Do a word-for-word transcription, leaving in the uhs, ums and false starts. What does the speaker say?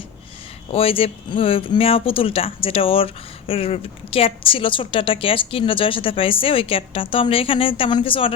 ওই যে মেয়া পুতুলটা, যেটা ওর ক্যাট ছিল, ছোট্ট একটা ক্যাট, কিন্ডার জয়ের সাথে পাইছে ওই ক্যাটটা। তো আমরা এখানে তেমন কিছু অর্ডার।